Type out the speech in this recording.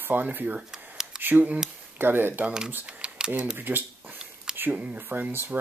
Fun if you're shooting, got it at Dunham's, and if you're just shooting your friends.